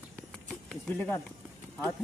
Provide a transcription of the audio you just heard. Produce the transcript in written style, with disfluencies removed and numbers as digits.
Speed लेकर हाथ।